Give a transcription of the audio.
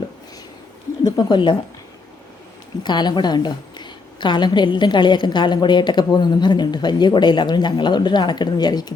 ഇതിപ്പം കൊല്ലം കാലം കുട കണ്ടോ? കാലം കൂടെ എല്ലാവരും കളിയാക്കും, കാലം കുടയായിട്ടൊക്കെ പോകുന്നെന്ന് പറഞ്ഞുകൊണ്ട്. വലിയ കുടയില്ല, അതുകൊണ്ട് ഞങ്ങളതുകൊണ്ട് നാണക്കേടെന്ന് വിചാരിക്കും.